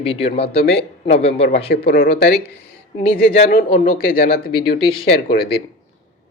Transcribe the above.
ভিডিওর মাধ্যমে নভেম্বর মাসের 15 তারিখ। নিজে জানুন, অন্যকে জানাতে ভিডিওটি শেয়ার করে দিন।